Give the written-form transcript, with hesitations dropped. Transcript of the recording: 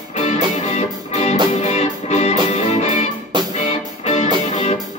(no speech)